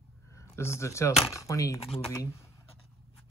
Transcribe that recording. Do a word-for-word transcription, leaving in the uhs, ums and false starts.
This is the two thousand twenty movie.